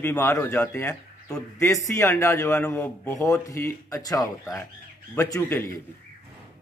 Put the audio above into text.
बीमार हो जाते हैं, तो देसी अंडा जो है ना वो बहुत ही अच्छा होता है बच्चों के लिए भी।